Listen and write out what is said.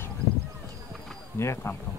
Nie, tam.